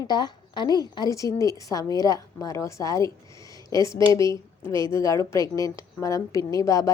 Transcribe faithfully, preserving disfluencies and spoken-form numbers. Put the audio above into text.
అని అరిచింది సమీర మరోసారి. Yes baby, వేదుగాడు pregnant. మనం పిన్ని బాబాయ్.